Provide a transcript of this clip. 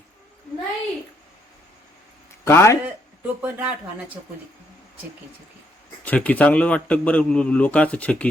नाही. काय? टोपण राठवा ना छकुली, छकी छकी. छकी चांगलं वाटतं बरं लोक असं छकी.